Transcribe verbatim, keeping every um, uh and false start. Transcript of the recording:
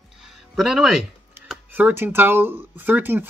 But anyway, thirteen thousand.